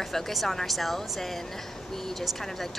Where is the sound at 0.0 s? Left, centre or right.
Centre.